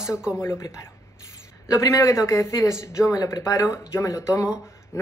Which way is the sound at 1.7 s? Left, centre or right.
Left.